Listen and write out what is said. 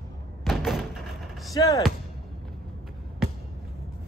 Set.